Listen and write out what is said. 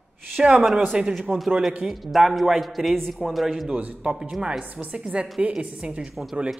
Chama no meu centro de controle aqui da MIUI 13 com Android 12. Top demais. Se você quiser ter esse centro de controle aqui,